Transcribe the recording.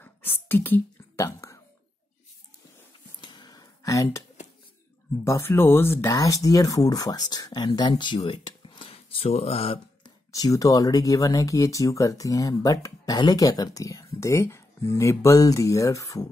Sticky tongue. And buffaloes dash their food first and then chew it. So chew तो already given है कि ये chew करती हैं, but पहले क्या करती है? They nibble their food.